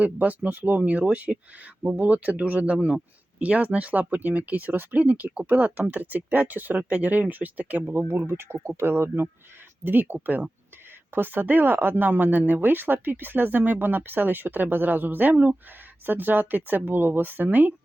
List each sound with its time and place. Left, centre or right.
0.0 s speech: right